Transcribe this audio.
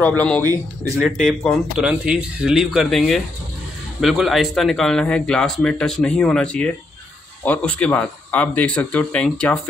Problem होगी, इसलिए tape को हम तुरंत ही रिलीव कर देंगे। बिल्कुल आहिस्ता निकालना है, ग्लास में टच नहीं होना चाहिए। और उसके बाद आप देख सकते हो टैंक क्या।